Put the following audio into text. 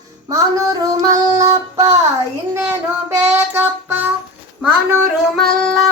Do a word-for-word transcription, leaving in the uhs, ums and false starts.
ಮಾನೂರು ಮಲ್ಲಪ್ಪ ಇನ್ನೇನು ಬೇಕಪ್ಪ, ಮಾನೂರು ಮಲ್ಲ.